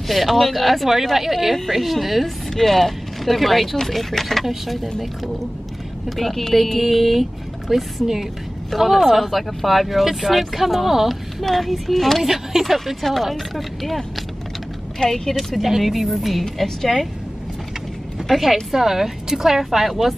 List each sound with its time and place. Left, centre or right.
0.4 s speech: centre
6.0 s speech: centre
11.4 s speech: centre
15.0 s speech: centre
15.5 s speech: centre
16.6 s speech: centre
18.3 s a woman's voice: centre